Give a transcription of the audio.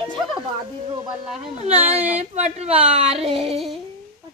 छका बादी रोबल्ला है। नहीं पटवारी।